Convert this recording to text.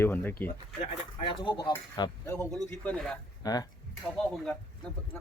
อยู่พุ่นตะกี้ อาจารย์สมภพบ่ครับ ครับ แล้วผมก็ลูกศิษย์เพิ่นนี่แหละ ฮะ พ่อผมกับ